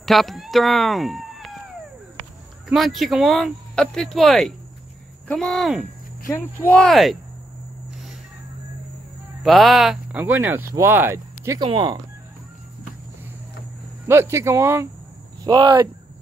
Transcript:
Top of the throne. Come on, Chicken Wong. Up this way. Come on. Down the slide. Bye. I'm going down the slide. Chicken Wong. Look, Chicken Wong. Slide.